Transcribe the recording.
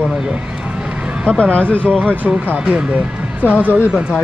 那个，他本来是说会出卡片的，这好像只有日本才。